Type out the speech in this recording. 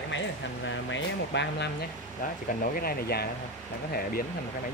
Cái máy này thành máy 1325 nhé. Đó, chỉ cần nối cái ray này dài ra thôi là có thể biến thành một cái máy.